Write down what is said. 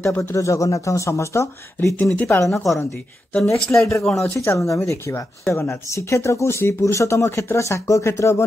ପତ୍ର ଜଗନ୍ନାଥଙ୍କ ସମସ୍ତ ରୀତିନୀତି ପାଳନ କରନ୍ତି। ତ ନେକ୍ସଟ ସ୍ଲାଇଡରେ କଣ ଅଛି, ଚାଲନ୍ତୁ ଆମେ ଦେଖିବା। ଜଗନ୍ନାଥ ଶ୍ରୀକ୍ଷେତ୍ରକୁ ଶ୍ରୀ ପୁରୁଷୋତ୍ତମ କ୍ଷେତ୍ର, ଶାକ କ୍ଷେତ୍ର ଏବଂ।